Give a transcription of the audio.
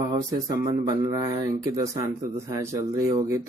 भाव से संबंध बन रहा है, इनकी दशा अंतर्दशाएं चल रही होगी।